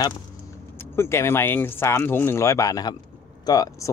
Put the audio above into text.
ครับ เพิ่งแกะใหม่ๆเอง3ถุง100 บาทนะครับ ก็